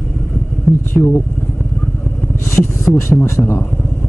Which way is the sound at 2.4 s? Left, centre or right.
Left.